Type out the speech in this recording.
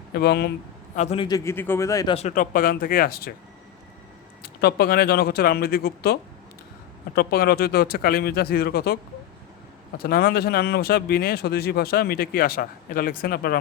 এবং আধুনিক যে গীতি কবিতা, এটা আসলে টপ্পা গান থেকেই আসছে। টপ্পা গানের জনক হচ্ছে রামনিধি গুপ্ত, আর টপ্পা গান রচয়িতা হচ্ছে কালী মির্জা শ্রীধর কথক। আচ্ছা, নানান দেশে নানান ভাষা, বিনে স্বদেশী ভাষা মিটে কি আশা, এটা লিখছেন আপনার।